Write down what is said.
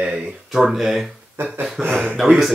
A. Jordan A. No, we can say.